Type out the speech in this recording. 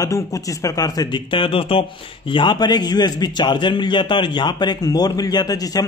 दूं कुछ इस प्रकार से दिखता है दोस्तों। यहाँ पर एक USB charger मिल जाता है और यहाँ पर एक मोड मिल जाता है जिसे हम